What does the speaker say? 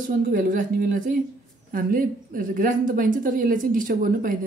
वानको value राख्ने बेला चाहिँ हामीले राख्न त पाइन्छ, तर यसलाई चाहिँ डिस्टर्ब गर्नु पाइँदैन।